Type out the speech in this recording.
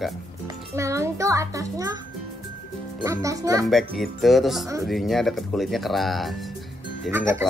Melon tuh atasnya lembek gitu, terus ininya deket kulitnya keras. Jadi nggak terlalu.